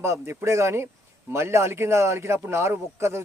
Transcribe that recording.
ఎప్పుడే కానీ మళ్ళీ అలికినప్పుడు నారు ఒక్క.